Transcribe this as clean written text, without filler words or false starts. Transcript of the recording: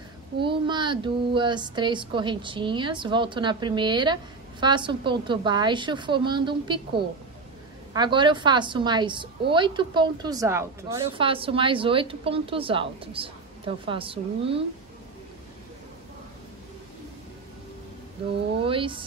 Uma, duas, três correntinhas, volto na primeira, faço um ponto baixo formando um picô. Agora eu faço mais 8 pontos altos. Agora eu faço mais 8 pontos altos. Então, eu faço 1, 2,